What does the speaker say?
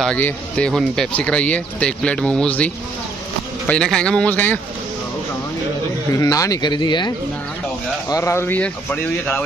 आ गए ते हुन पेप्सी कराइए ते एक प्लेट मोमोज दी। भाई ना खाएगा मोमोज खाएगा? ना नहीं करी दी है। और राहुल भी है। पड़ी हुई है खराब।